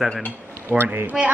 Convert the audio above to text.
7 or an 8. Wait,